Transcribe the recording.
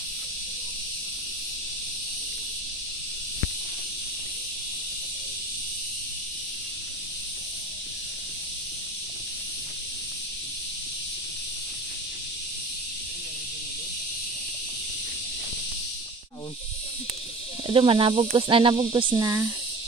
Ito man, nabugkos na, nabugkos na.